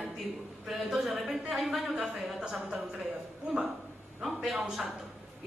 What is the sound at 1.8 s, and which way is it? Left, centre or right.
Speech, centre.